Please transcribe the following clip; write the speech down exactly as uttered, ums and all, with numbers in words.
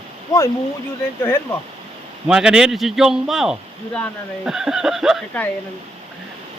ห้อยหมูอยู่ในเจะเห็นบ่ มากันเฮ็ดสิจงเบ้า อยู่ด้านอะไรใกล้ๆนั่น.